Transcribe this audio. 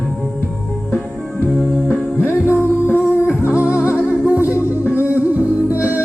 내 눈물 알고 있는데.